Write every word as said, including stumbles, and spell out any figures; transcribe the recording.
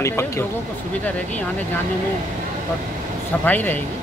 पक्के। लोगों को सुविधा रहेगी आने जाने में और सफाई रहेगी।